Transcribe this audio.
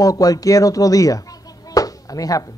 Cualquier otro día. And it happened.